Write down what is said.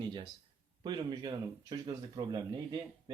Dinleyeceğiz. Buyurun Müjgan Hanım, çocuklarınızdaki problem neydi?